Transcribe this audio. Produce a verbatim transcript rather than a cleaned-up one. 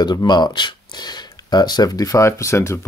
Of March. Uh, seventy-five percent of